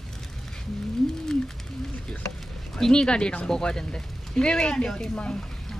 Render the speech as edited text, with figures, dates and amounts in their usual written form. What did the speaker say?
미니가리랑 먹어야 된대. 왜 mine.